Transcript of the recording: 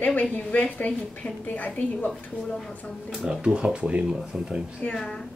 Then when he rest, then he panting. I think he walked too long or something. Too hot for him sometimes. Yeah.